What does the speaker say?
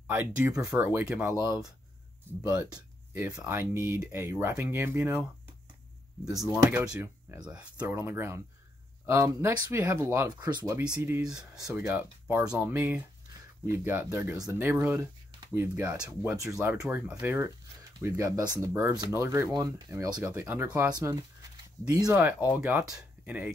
I do prefer Awaken My Love, but if I need a rapping Gambino, this is the one I go to as I throw it on the ground. Next, we have a lot of Chris Webby CDs. So we got Bars on Me. We've got There Goes the Neighborhood. We've got Webster's Laboratory, my favorite. We've got Best in the Burbs, another great one. And we also got The Underclassman. These I all got in a